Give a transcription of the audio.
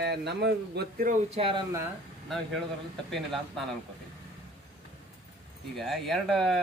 ನಮಗೆ ಗೊತ್ತಿರೋ ವಿಚಾರನ ನಾವು ಹೇಳೋದ್ರಲ್ಲಿ ತಪ್ಪೇನಿಲ್ಲ ಅಂತ ನಾನು ಅನ್ಕೋತೀನಿ. ಈಗ ಎರಡು.